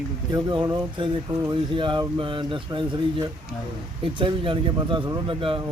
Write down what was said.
کیونکہ ہن اوتھے دیکھو ہوئی سی آ ڈسپنسری چ، ایتھے وی جان کے پتہ تھوڑا لگا۔